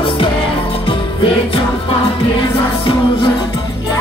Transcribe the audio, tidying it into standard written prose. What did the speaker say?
Успех, ведь он вполне заслужен.